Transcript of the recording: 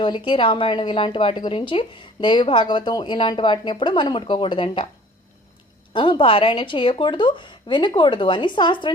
జోలికి రామాయణం ఇలాంటి వాటి గురించి, దేవి భాగవతం ఇలాంటి వాటిని ఎప్పుడు మనం ముట్టుకోకూడదంట. పారాయణ చేయకూడదు, వినకూడదు అని శాస్త్రం.